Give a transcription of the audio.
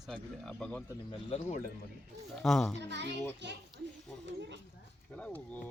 ಆಗಿದೆ. ಆ ಭಗವಂತ ನಿಮ್ಮೆಲ್ಲರಿಗೂ ಒಳ್ಳೇದು ಮಾಡಲಿ. ಹಾಂ. ಈಗ ಹೋಗ್ತು. ಕೆಳಗೆ ಹೋಗು.